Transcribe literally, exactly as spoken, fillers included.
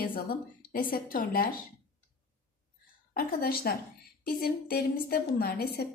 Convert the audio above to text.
Yazalım. Reseptörler. Arkadaşlar, bizim derimizde bulunan reseptörler.